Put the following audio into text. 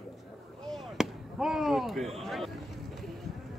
Good pitch.